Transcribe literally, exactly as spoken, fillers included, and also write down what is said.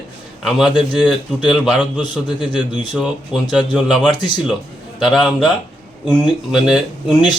আমাদের যে টোটাল ভারতবর্ষ থেকে যে দুইশো পঞ্চাশ জন লাভার্থী ছিল, তারা আমরা উনি- মানে উনিশ।